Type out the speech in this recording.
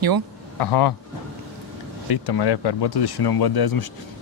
Jó? Aha. Ittam a rapper, az is finom volt, de ez most.